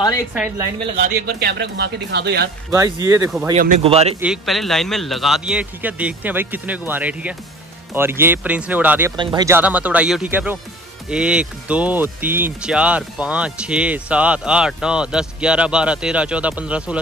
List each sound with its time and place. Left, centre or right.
0.3 s speech: centre
0.9 s speech: right
2.7 s speech: centre
3.8 s speech: centre
4.2 s speech: centre